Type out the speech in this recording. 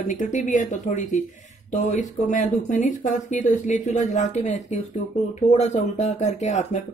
निकलती भी है तो थोड़ी सी, तो इसको मैं धूप में नहीं सुखा सकी, तो इसलिए चूल्हा जला के मैं इसके उसके ऊपर थोड़ा सा उल्टा करके हाथ में।